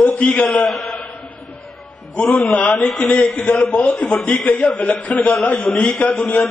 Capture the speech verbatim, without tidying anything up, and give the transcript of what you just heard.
اوہ کی گل ہے؟ گرو نانک نے اک گل بہت ہی وڈی کہی آ، ولکھن گل آ، یونیک آ دنیا۔